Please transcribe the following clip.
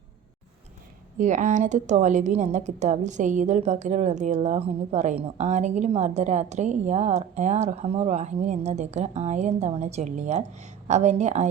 ഇആനത്തുത്ത്വാലിബീൻ എന്ന കിതാബിൽ സയ്യിദുൽ ബക്രി റളിയല്ലാഹു അൻഹു പറയുന്നു, ആരെങ്കിലും അർദ്ധരാത്രി യാ അർഹമർ റാഹിമീൻ എന്ന ദിക്ർ 1000 തവണ ചൊല്ലിയാൽ അവന്റെ